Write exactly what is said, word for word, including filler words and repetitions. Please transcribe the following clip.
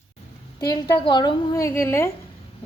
তেলটা গরম হয়ে গেলে।